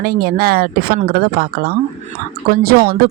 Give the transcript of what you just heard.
நீங்கள் என்ன டிஃபனுங்கிறத பார்க்கலாம். கொஞ்சம் வந்து.